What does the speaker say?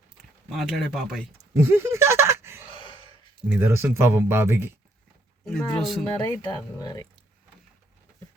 మాట్లాడే పాపాయి. నిద్ర వస్తుంది పాపం బాబీకి. నిద్ర వస్తుంది. 4:30 అవుతుంది మరి.